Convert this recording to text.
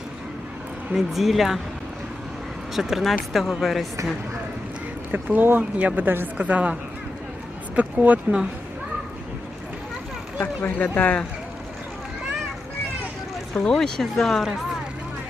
Неділя, 14 вересня. Тепло, я би навіть сказала, спекотно. Так виглядає площа зараз.